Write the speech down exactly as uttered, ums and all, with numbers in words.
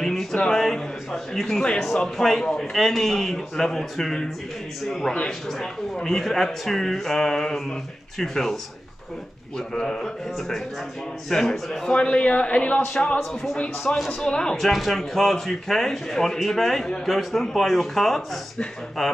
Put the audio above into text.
Need to play. You can play a sub. Play any level two rock. I mean, you could add two um, two fills with uh, the thing. So anyways. Finally, uh, any last shout outs before we sign this all out? Jam Jam Cards U K on eBay. Go to them, buy your cards. Um,